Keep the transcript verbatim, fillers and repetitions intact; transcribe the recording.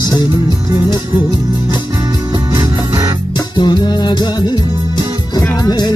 샘을 떠놓고 떠나가는.